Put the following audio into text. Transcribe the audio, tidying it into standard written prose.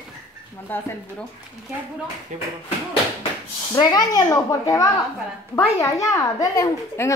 Manda a hacer el buró. ¿Y qué es buró? ¿Qué buró? Regáñenlo porque va. Vaya, ya, denle un... En el